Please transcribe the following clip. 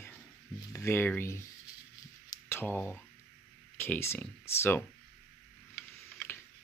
Very tall casing. So.